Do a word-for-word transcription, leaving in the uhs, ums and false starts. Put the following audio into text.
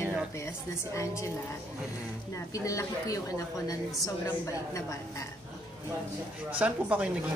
Lopez na si Angela, na pinalaki ko yung anak ko ng sobrang bait na bata. Saan po ba kayo naging